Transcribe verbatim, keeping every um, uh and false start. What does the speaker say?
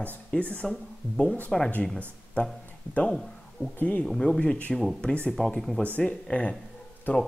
Esses são bons paradigmas, tá? Então, o que o meu objetivo principal aqui com você é trocar.